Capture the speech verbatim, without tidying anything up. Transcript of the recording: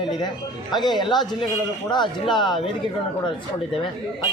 ಇದೆ. ಹಾಗೆ ಎಲ್ಲ ಜಿಲ್ಲೆಗಳಲ್ಲೂ ಕೂಡ ಜಿಲ್ಲಾ ವೇದಿಕೆಗಳನ್ನು ಕೂಡ ರಚಿಸಿಕೊಂಡಿದ್ದೇವೆ.